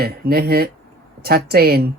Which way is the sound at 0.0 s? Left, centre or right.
Right.